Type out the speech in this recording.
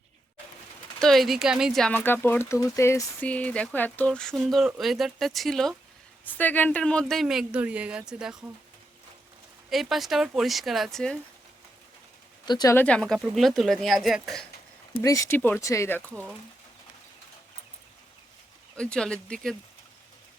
তো এদিকে আমি জামা কাপড় তুলতে এসেছি। দেখো এত সুন্দর ওয়েদারটা ছিল, সেকেন্ডের মধ্যেই মেঘ ধরিয়ে গেছে। দেখো এই পাশটা আবার পরিষ্কার আছে। তো চলো জামা কাপড়গুলো তুলে নেওয়া যাক। বৃষ্টি পড়ছে, এই দেখো ওই জলের দিকে।